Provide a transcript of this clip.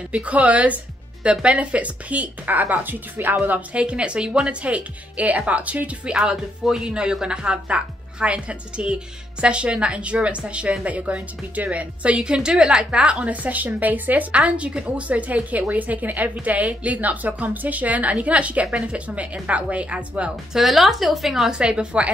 Because the benefits peak at about 2 to 3 hours after taking it. So you want to take it about 2 to 3 hours before you know you're going to have that high intensity session, that endurance session that you're going to be doing. So you can do it like that on a session basis, and you can also take it where you're taking it every day leading up to a competition, and you can actually get benefits from it in that way as well. So the last little thing I'll say before I